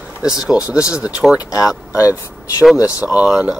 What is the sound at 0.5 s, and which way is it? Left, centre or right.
Speech, centre.